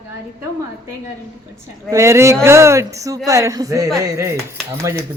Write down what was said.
గారితో మా అత్తయ్య గారింటికి వచ్చాను. Very good, super. రే రే రే, అమ్మ చెప్పింది.